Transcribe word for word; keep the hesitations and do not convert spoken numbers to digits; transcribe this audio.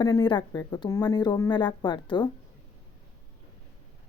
ನೀರು ಹಾಕಬೇಕು, ತುಂಬ ನೀರು ಒಮ್ಮೆಲೆ ಹಾಕಬಾರ್ದು.